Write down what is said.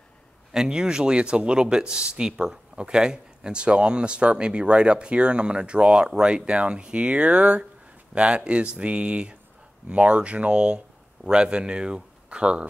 And usually it's a little bit steeper, okay? And so I'm going to start maybe right up here, and I'm going to draw it right down here. That is the marginal revenue curve.